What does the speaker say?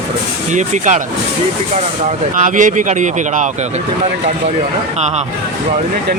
VIP card. VIP കാർഡാണ് താഴത്തെ. ആ, VIP card, VIP card. ആ, okay okay. 22,000 card value ആണ്. ആ. അപ്പോൾ അതിന് 10.